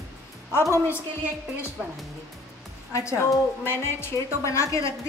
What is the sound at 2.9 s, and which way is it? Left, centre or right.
A woman's voice, left.